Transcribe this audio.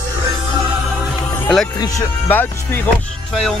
Elektrische buitenspiegels, 200.